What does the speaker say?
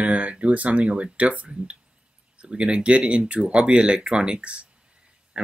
Gonna do something a bit different. So we're gonna get into hobby electronics, and